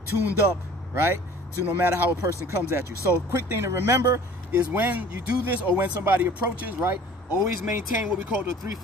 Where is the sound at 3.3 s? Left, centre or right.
Right.